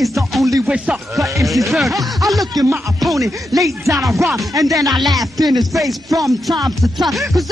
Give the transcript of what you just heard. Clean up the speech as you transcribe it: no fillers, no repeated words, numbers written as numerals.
It's the only way sucker MCs learn. I look at my opponent, lay down a rhyme, and then I laugh in his face from time to time. 'Cause